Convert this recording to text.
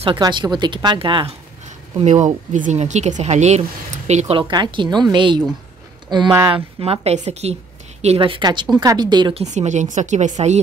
Só que eu acho que eu vou ter que pagar o meu vizinho aqui, que é serralheiro, pra ele colocar aqui no meio uma peça aqui. E ele vai ficar tipo um cabideiro aqui em cima, gente. Isso aqui vai sair.